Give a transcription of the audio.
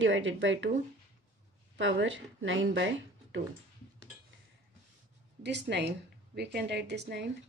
Divided by 2 power 9 by 2. This 9, we can write this 9.